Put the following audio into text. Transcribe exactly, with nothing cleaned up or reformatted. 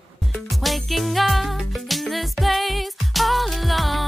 Waking up in this place all alone.